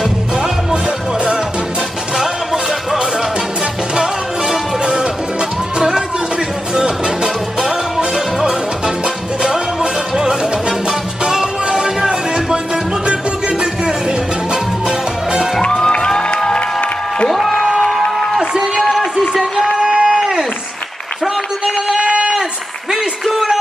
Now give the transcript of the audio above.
Vamos agora, vamos agora, vamos namorar. Traz as crianças, vamos agora, vamos agora. Estou a olhar e vai ter muito tempo que te quero. Oh, señoras y señores, from the Netherlands, Mistura.